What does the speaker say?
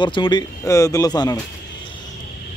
കുറച്ചും കൂടി ഇതുള്ള സാധനമാണ്.